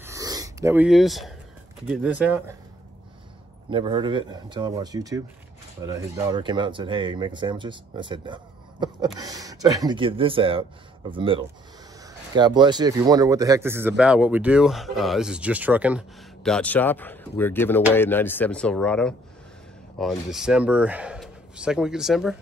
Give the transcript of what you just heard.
that we use to get this out. Never heard of it until I watched YouTube. But his daughter came out and said, hey, are you making sandwiches? I said, no. Trying to get this out of the middle. God bless you. If you wonder what the heck this is about, what we do, this is justtruckin.shop. We're giving away 97 Silverado on December, second week of December.